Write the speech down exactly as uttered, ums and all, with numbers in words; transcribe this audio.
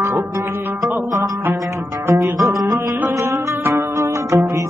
وبفرحنا يغرد.